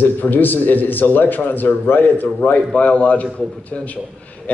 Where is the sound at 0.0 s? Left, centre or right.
Left.